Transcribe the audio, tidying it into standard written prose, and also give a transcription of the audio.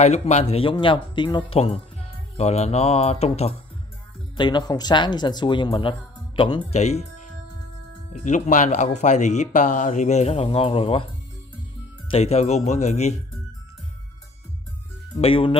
Luxman thì nó giống nhau, tiếng nó thuần, gọi là nó trung thực. Tuy nó không sáng như Sansui nhưng mà nó chuẩn chỉ. Luxman và Accuphase thì ghép RB rất là ngon rồi các bác, tùy theo gu mỗi người nghi. Pioneer.